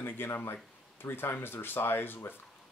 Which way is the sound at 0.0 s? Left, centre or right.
Left.